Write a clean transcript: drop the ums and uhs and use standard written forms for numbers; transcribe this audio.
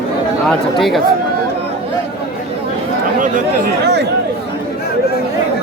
আচ্ছা, ঠিক আছে। আমরা দেখতেছি।